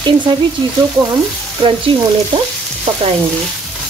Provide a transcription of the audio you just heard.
इन सभी चीज़ों को हम क्रंची होने तक पकाएंगे।